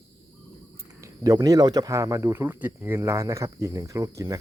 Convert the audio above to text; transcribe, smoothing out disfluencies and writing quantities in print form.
เดี๋ยววันนี้เราจะพามาดูธุรกิจเงินล้านนะครับ อีกหนึ่งธุรกิจนะ